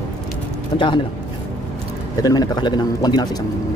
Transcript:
Tansyahan na lang. Ito naman nagkakahalaga ng 1 dinar sa isang